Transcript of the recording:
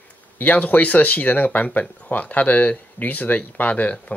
一样是灰色系的那个版本的话，它的驴子的尾巴的粉。